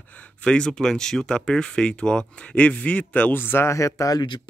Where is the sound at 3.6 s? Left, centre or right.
Left.